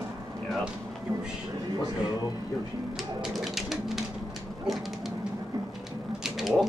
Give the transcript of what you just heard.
Yep. Yoshi. Let's go. Yoshi. Oh.